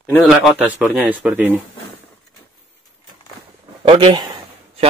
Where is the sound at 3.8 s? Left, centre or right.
Right.